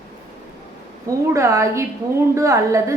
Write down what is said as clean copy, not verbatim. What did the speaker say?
பூடு ஆகி பூண்டு அல்லது.